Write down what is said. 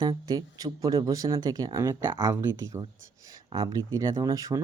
থাকতে চুপ করে বসে না থেকে আমি একটা আবৃত্তি করছি। আবৃত্তিটা তোমরা শোনো।